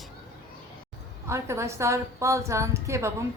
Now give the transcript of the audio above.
Arkadaşlar, balcan kebabım.